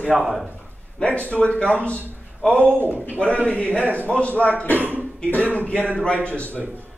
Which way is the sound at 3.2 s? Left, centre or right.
Left.